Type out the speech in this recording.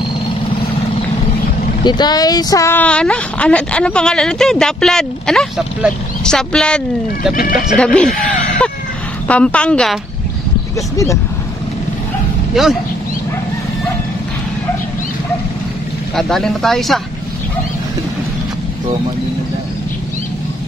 Dito ay sa ano pangalan nito? Daplad. Ano? Saplad. Saplad. David ba? David. Pampanga. Tigas din ah. Yun. Kadali na tayo isa. Coma din na daw.